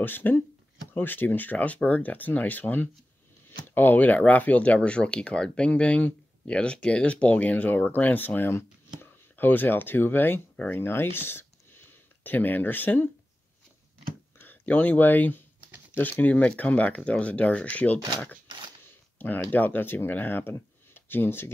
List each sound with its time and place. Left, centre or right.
0.0 s speech: left
14.4 s speech: left
19.1 s speech: left